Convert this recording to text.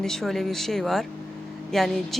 Şöyle bir şey var. Yani.